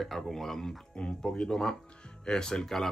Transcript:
Acomodando un poquito más cerca a la